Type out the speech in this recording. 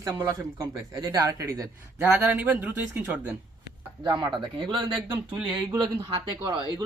Islampur shopping complex. এই যে এটা আরেকটা ডিজাইন, যারা যারা নেবেন দ্রুত স্ক্রিনশট দেন। জামাটা দেখেন, এগুলো কিন্তু একদম তুলি, এইগুলো কিন্তু হাতে করা, এগুলো।